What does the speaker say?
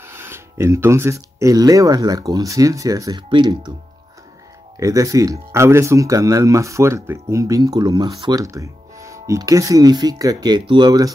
Entonces elevas la conciencia de ese espíritu. Es decir, abres un canal más fuerte, un vínculo más fuerte. ¿Y qué significa que tú abras